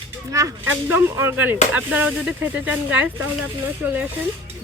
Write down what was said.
না, একদম অর্গানিক। আপনারাও যদি খেতে চান গাইস, তাহলে আপনারা চলে আসেন।